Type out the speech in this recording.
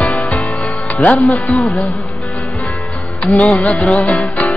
L'armatura non l'avrò.